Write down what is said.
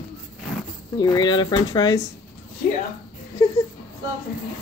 You ran out of French fries? Yeah. Still have some pizza.